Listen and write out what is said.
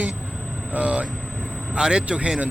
아래쪽 해는.